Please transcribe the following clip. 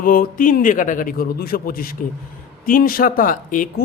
3 দিয়ে কাটাকাটি করবো 225কে, 3 সাতা 21।